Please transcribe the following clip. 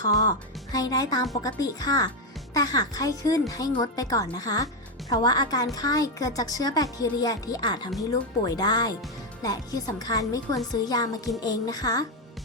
คอ ให้ได้ตามปกติค่ะ แต่หากไข้ขึ้นให้งดไปก่อนนะคะ เพราะว่าอาการไข้เกิดจากเชื้อแบคทีเรียที่อาจทำให้ลูกป่วยได้ และที่สำคัญไม่ควรซื้อยามากินเองนะคะ